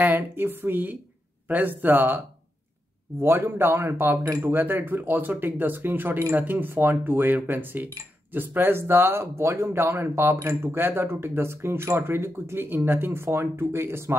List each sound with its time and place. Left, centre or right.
0.0 s speech: right